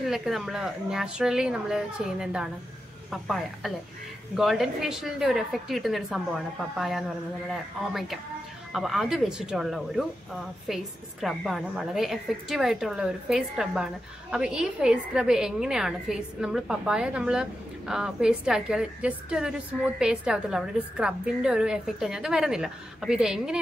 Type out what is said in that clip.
ഫേഷ്യലൊക്കെ നമ്മൾ നാച്ചുറലി നമ്മൾ ചെയ്യുന്ന എന്താണ്? പപ്പായ അല്ലേ? ഗോൾഡൻ ഫേഷ്യലിന്റെ ഒരു എഫക്റ്റ് കിട്ടുന്നൊരു സംഭവമാണ് പപ്പായ എന്ന് പറയുന്നത്, നമ്മുടെ ഓമയ്ക്ക. അപ്പോൾ അത് വെച്ചിട്ടുള്ള ഒരു ഫേസ് സ്ക്രബാണ്, വളരെ എഫക്റ്റീവായിട്ടുള്ള ഒരു ഫേസ് സ്ക്രബാണ്. അപ്പോൾ ഈ ഫേസ് സ്ക്രബ് എങ്ങനെയാണ് ഫേസ് നമ്മൾ പപ്പായ നമ്മൾ പേസ്റ്റ് ആക്കിയാൽ ജസ്റ്റ് അതൊരു സ്മൂത്ത് പേസ്റ്റ് ആവത്തുള്ളൂ, അവിടെ ഒരു സ്ക്രബിന്റെ ഒരു എഫക്റ്റ് അതിനകത്ത് വരുന്നില്ല. അപ്പോൾ ഇത് എങ്ങനെയാണ്